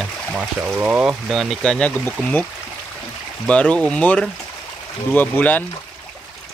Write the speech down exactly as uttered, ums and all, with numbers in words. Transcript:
Masya Allah, dengan ikannya gemuk-gemuk, baru umur dua bulan.